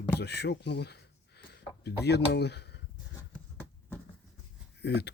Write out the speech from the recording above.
Защелкнули, під'єднали.